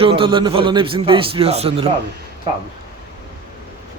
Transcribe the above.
Contalarını falan hepsini değiştiriyoruz sanırım. Tabii.